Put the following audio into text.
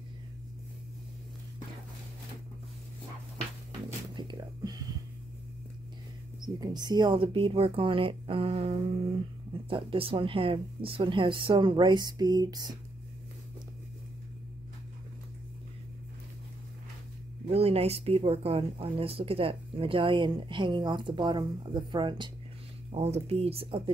Pick it up. So you can see all the beadwork on it. I thought this one has some rice beads. Really nice beadwork on this. Look at that medallion hanging off the bottom of the front. All the beads up.